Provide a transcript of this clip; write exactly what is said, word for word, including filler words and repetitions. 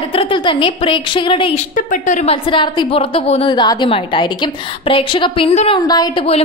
ചരിത്രത്തിൽ തന്നെ പ്രേക്ഷകരുടെ ഇഷ്ടപ്പെട്ട ഒരു മത്സരാർത്ഥി പുറത്തു പോകുന്നത് ഇതാദ്യമായിട്ടായിരിക്കും. പ്രേക്ഷക പിന്തുണ ഉണ്ടായിട്ട് പോലും.